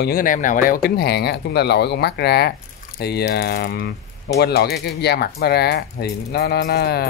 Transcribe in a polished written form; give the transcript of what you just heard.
Những anh em nào mà đeo kính hàng á, chúng ta lội con mắt ra thì quên lội cái da mặt nó ra thì nó.